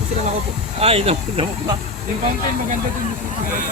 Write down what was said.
Sila ako po. Ay, no. Yung fountain maganda dun.